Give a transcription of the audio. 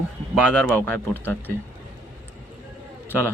बाजारभाव काय पुरतात ते. चला.